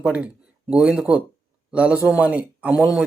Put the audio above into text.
Patil, Govind Khot, Lalaso Mane, Amol Mohite.